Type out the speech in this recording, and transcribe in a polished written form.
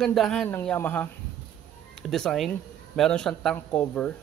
Kagandahan ng Yamaha design, meron siyang tank cover.